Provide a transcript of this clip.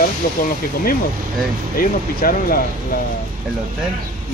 Con los que comimos. Ellos nos picharon el hotel.